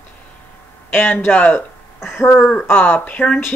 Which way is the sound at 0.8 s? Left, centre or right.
Left.